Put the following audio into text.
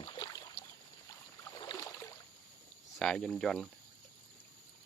สายย่อนๆ